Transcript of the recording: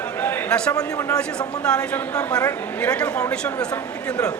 नशाबंदी मंडळाशी संबंध आल्याच्यानंतर मिरॅकल फाउंडेशन व्यसनमुक्ती केंद्र.